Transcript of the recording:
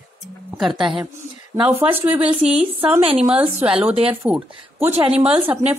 करता है। Now first we will see some animals swallow their food. कुछ animals अपने